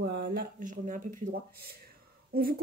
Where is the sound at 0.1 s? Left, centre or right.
Right.